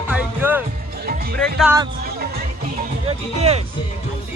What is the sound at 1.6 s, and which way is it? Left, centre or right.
Speech, centre.